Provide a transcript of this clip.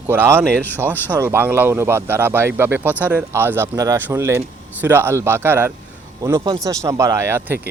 কোরআনের সহজ সরল বাংলা অনুবাদ ধারাবাহিকভাবে প্রচারের আজ আপনারা শুনলেন সূরা আল বাকারার 49 নম্বর আয়াত থেকে।